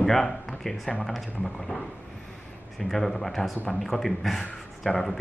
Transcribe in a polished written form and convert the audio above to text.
Sehingga oke, saya makan aja tembakaunya, sehingga tetap ada asupan nikotin secara rutin.